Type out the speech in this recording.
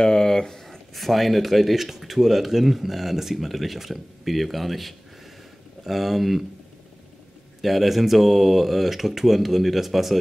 Feine 3D-Struktur da drin. Na, das sieht man natürlich auf dem Video gar nicht. Ja, da sind so Strukturen drin, die das Wasser